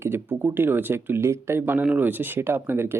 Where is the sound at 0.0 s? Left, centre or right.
Right.